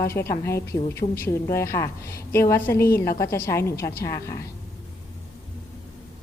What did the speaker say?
ช่วยทำให้ผิวชุ่มชื้นด้วยค่ะ เจลวัสลีนเราก็จะใช้ 1 ช้อนชาค่ะ